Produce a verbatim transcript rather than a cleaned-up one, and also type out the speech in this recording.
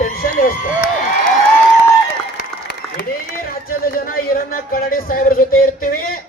Tension ವ್ಯವಸ್ಥೆ. ಇಡೀ ರಾಜ್ಯದ ಜನ ಈರಣ್ಣ ಕಡಾಡಿ ಸಾಹೇಬ್ರ ಜೊತೆ ಇರ್ತೀವಿ.